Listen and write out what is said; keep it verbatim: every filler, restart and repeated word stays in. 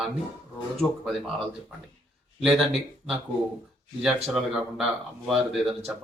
రోజు ఒక పది మాలలు తిప్పండి. లేదండి నాకు బీజాక్షరాలు కాకుండా అమ్మవారిది ఏదైనా చెప్ప.